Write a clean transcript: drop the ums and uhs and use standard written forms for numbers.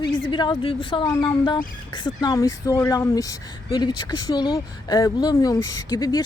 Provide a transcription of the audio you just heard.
Bizi biraz duygusal anlamda kısıtlanmış, zorlanmış, böyle bir çıkış yolu bulamıyormuş gibi bir